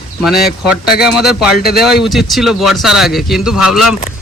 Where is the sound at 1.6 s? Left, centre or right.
Left.